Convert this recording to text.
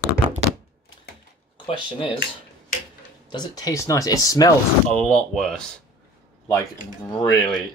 Question is, does it taste nice? It smells a lot worse. Like, really.